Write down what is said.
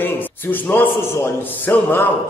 Se os nossos olhos são maus,